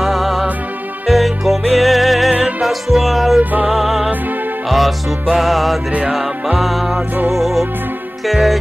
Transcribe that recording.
Encomienda su alma a su Padre amado, que